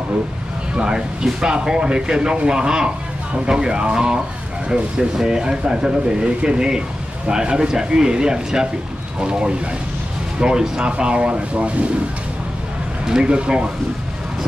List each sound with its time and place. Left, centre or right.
0.7 s speech: centre
13.0 s speech: centre